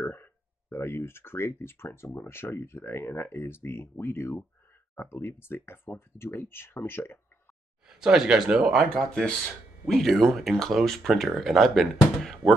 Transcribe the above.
That I used to create these prints I'm going to show you today, and that is the Weedo, I believe it's the F152H. Let me show you. So as you guys know, I got this Weedo enclosed printer, and I've been working.